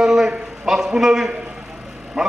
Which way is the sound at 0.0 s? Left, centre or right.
Centre.